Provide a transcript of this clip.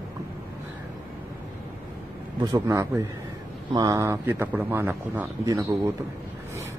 Busog na ako eh. Makita ko lang mga anak ko na hindi nagugutom.